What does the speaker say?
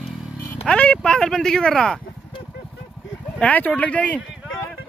अरे ये पागलपंती क्यों कर रहा है? चोट लग जाएगी।